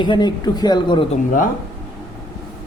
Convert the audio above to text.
এখানে একটু খেয়াল করো তোমরা।